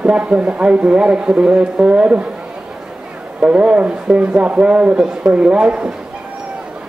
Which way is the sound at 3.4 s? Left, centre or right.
Centre.